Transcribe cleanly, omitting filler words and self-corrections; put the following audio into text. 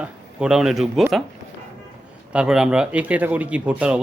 গোডাউনে ঢুকবো, তারপরে আমরা এই ক্যাটাগরি কি ভুট্টার।